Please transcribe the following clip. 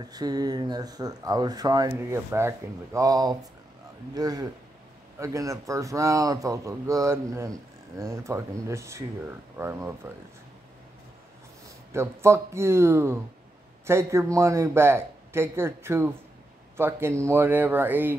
Cheating. I was trying to get back into golf. Just again, the first round, I felt so good, and then fucking this cheater right in my face. So fuck you. Take your money back. Take your two fucking whatever, 8.